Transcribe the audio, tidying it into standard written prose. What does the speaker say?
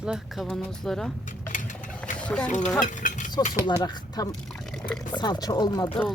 Kavanozlara sos Yani olarak. Sos olarak tam salça olmadı.